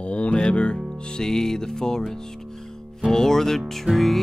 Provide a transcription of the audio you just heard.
Won't ever see the forest for the trees.